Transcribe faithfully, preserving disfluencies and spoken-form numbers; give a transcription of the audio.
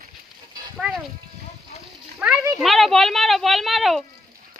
মারো, মারবি। মারো, বল মারো, বল মারো।